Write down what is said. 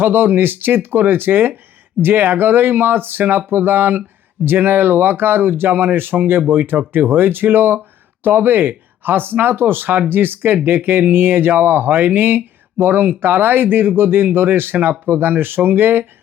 সদর নিশ্চিত করেছে যে 11ই মার্চ সেনাপ্রধান জেনারেল ওয়াকার-উজ্জামানের সঙ্গে বৈঠকটি হয়েছিল। তবে হাসনাত ও সার্জিসকে ডেকে নিয়ে যাওয়া হয়নি, বরং তারাই দীর্ঘদিন ধরে সেনাপ্রধানের সঙ্গে